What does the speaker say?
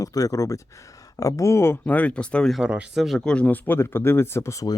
хто як робить. Або навіть поставить гараж. Це вже кожен господар подивиться по-своєму.